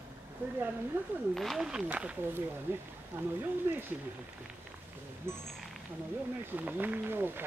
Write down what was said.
それで皆さんのご存知のところではね、養命酒に入ってます。これね、養命酒に陰陽会。